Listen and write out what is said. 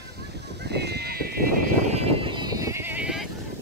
(no speech)